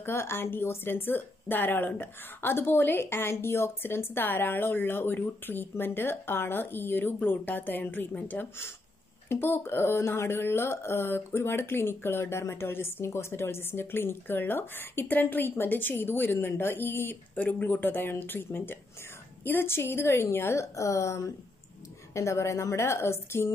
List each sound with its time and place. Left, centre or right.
0.0 s speech: left